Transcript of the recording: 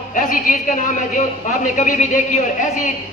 ऐसी चीज का नाम है जो आपने कभी भी देखी और ऐसी।